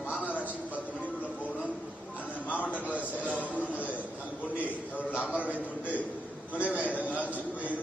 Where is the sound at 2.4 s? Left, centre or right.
Left.